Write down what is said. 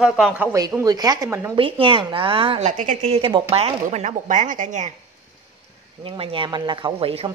Thôi còn khẩu vị của người khác thì mình không biết nha. Đó là cái bột bán, bữa mình nấu bột bán á cả nhà. Nhưng mà nhà mình là khẩu vị không.